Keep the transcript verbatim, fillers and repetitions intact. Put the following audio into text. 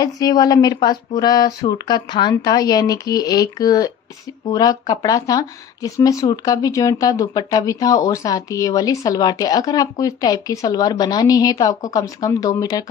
ये वाला मेरे पास पूरा सूट का थान था, यानी कि एक पूरा कपड़ा था जिसमें सूट का भी जॉइंट था, दुपट्टा भी था और साथ ही ये वाली सलवार थी। अगर आपको इस टाइप की सलवार बनानी है तो आपको कम से कम दो मीटर।